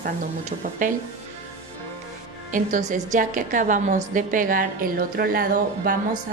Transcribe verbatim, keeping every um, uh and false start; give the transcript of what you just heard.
Gastando mucho papel. Entonces, ya que acabamos de pegar el otro lado, vamos a